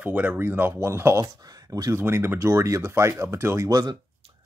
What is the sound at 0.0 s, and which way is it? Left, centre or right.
Speech, right.